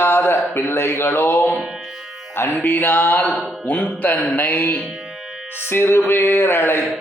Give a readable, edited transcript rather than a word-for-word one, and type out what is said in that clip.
பிள்ளைகளோம் அன்பினால் உன் தன்னை சிறுபேரழைத்த.